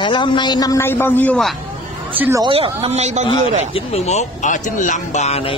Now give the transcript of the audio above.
Hôm nay năm nay bao nhiêu ạ? Xin lỗi ạ, năm nay bao nhiêu rồi? 91, 95 bà này.